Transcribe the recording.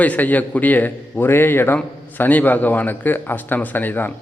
செய்யக்கூடிய ஒரே இடம் சனி பகவானுக்கு அஷ்டம சனிதான்.